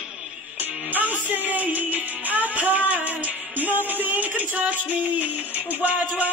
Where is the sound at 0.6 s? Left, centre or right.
Right.